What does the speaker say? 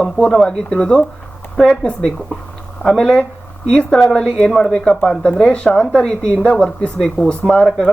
ಸಂಪೂರ್ಣವಾಗಿ ತಿಳಿದು ಪ್ರಯತ್ನಿಸಬೇಕು. ಆಮೇಲೆ ಈ ಸ್ಥಳಗಳಲ್ಲಿ ಏನು ಮಾಡಬೇಕಪ್ಪ ಅಂತಂದರೆ ಶಾಂತ ರೀತಿಯಿಂದ ವರ್ತಿಸಬೇಕು. ಸ್ಮಾರಕಗಳ.